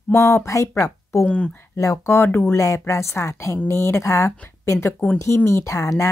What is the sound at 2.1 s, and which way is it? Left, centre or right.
Speech, left.